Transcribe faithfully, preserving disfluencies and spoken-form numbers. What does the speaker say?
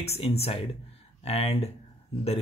Inside and the